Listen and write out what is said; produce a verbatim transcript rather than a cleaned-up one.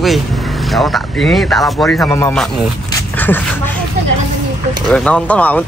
Wih, kau tak ini tak laporin sama mamamu. Nonton aku.